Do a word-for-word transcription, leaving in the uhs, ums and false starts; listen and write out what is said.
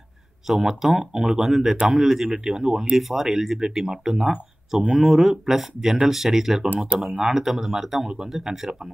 So மொத்தம் உங்களுக்கு வந்து இந்த தமிழ் எலிஜிபிலிட்டி வந்து only for eligibility மட்டும்தான். ஸோ முந்நூறு ப்ளஸ் ஜென்ரல் ஸ்டடீஸில் இருக்க நூற்றம்பது, நானூற்றம்பது மார்க் தான் உங்களுக்கு வந்து கன்சிடர் பண்ணுவாங்க.